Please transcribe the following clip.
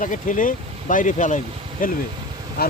তাকে ঠেলে বাইরে ফেলবে। আর।